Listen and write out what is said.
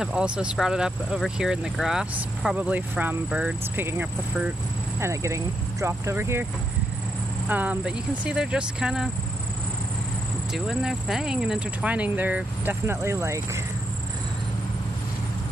Have also sprouted up over here in the grass, probably from birds picking up the fruit and it getting dropped over here. But you can see they're just kind of doing their thing and intertwining. They're definitely like